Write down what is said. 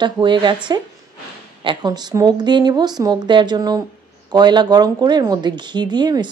হয়ে গেছে। এখন স্মোক দিয়ে নিব। স্মোক দেওয়ার জন্য কয়লা গরম করে এর মধ্যে ঘি দিয়ে আমি